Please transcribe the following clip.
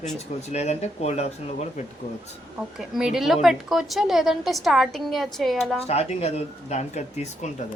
పెంచుకోవచ్చు, లేదంటే కోల్డ్ ఆప్షన్లో కూడా పెట్టుకోవచ్చు. ఓకే, మిడిల్లో పెట్టుకోవచ్చా లేదంటే స్టార్టింగ్ చేయాలా? స్టార్టింగ్ అది దానికి అది తీసుకుంటుంది.